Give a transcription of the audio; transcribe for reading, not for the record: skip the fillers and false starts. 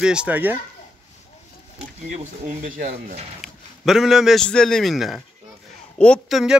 5 taga. Оптом ga bo'lsa 15,5dan. 1 million 550 mingdan. Оптом ga.